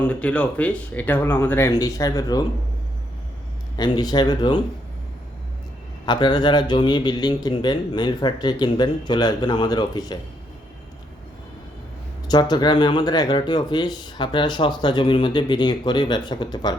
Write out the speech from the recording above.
Bandartila office. এটা হলো আমাদের এমডি সাহেবের রুম, এমডি সাহেবের রুম। আপনারা যারা জমি বিল্ডিং কিনবেন, মিল ফ্যাক্টরি কিনবেন, চলে আসবেন আমাদের অফিসে। চট্টগ্রামে আমাদের 11টি অফিস। আপনারা সস্তা জমির মধ্যে বিনিয়োগ করে ব্যবসা করতে পারবেন।